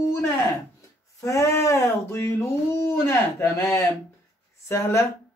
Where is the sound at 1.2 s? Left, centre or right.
Left.